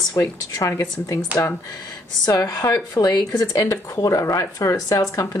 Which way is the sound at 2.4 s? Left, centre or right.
Left.